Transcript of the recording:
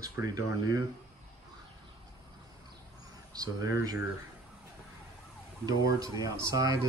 Looks pretty darn new. So there's your door to the outside.